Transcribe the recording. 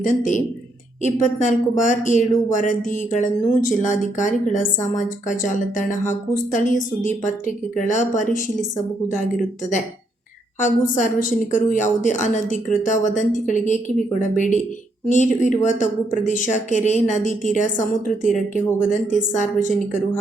24/7 ವರದಿಗಳನ್ನು ಜಿಲ್ಲಾಧಿಕಾರಿಗಳ ಸಾಮಾಜಿಕ ಜಾಲತಾಣ ಹಾಗೂ ಸ್ಥಳೀಯ ಸುದ್ದಿ ಪತ್ರಿಕೆಗಳ ಪರಿಶೀಲಿಸಬಹುದಾಗಿರುತ್ತದೆ. ಹಾಗೂ ಸಾರ್ವಜನಿಕರು ಯಾವುದೇ ಅನಧಿಕೃತ ವದಂತಿಗಳಿಗೆ ಕಿವಿಗೊಡಬೇಡಿ. ನೀರು ಇರುವ ತಗ್ಗು ಪ್ರದೇಶ, ಕೆರೆ, ನದಿ ತೀರ, ಸಮುದ್ರ ತೀರಕ್ಕೆ ಹೋಗದಂತೆ ಸಾರ್ವಜನಿಕರು.